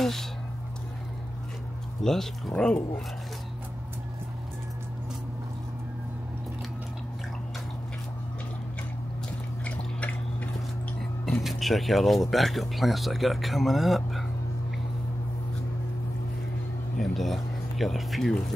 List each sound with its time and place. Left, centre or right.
0.0 s a sound: centre
2.0 s speech: centre
9.7 s drip: left
11.0 s chewing: centre
11.4 s speech: centre
17.0 s a sound: centre